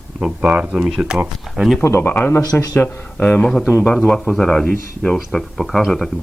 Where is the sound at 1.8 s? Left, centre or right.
Left.